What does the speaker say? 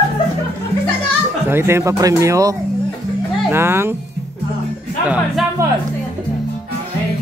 So ito yung papremyo ng Sample, sample.